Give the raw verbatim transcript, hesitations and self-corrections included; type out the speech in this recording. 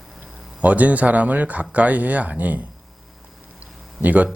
어진 사람을 가까이 해야 하니 이것.